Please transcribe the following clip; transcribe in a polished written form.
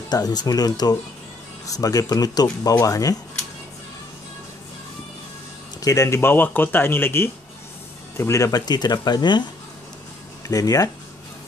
Letak semula untuk sebagai penutup bawahnya. Okey, dan di bawah kotak ini lagi kita boleh dapati terdapatnya lanyard.